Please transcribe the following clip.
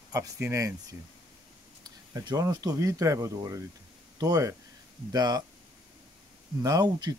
Apstinencije. Znači, ono što vi treba da uradite, to je da naučite.